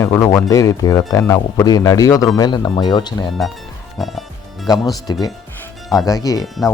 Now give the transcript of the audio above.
ಒಂದೇ ರೀತಿ ಇರುತ್ತೆ. ನಾವು ಬರೀ ನಡೆಯೋದ್ರ ಮೇಲೆ ನಮ್ಮ ಯೋಚನೆಯನ್ನು ಗಮನಿಸ್ತೀವಿ. ಹಾಗಾಗಿ ನಾವು.